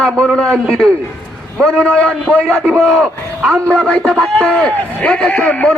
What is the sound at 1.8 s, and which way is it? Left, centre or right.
Speech, centre.